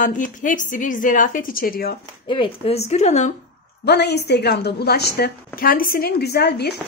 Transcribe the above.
İp hepsi bir zerafet içeriyor. Evet, Özgür Hanım bana Instagram'dan ulaştı. Kendisinin güzel bir